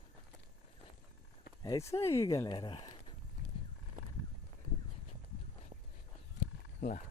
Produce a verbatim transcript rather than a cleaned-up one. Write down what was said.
É isso aí, galera. Lá.